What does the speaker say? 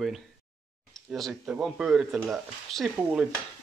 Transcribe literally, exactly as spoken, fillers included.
Ja sitten vaan pyöritellään sipulit.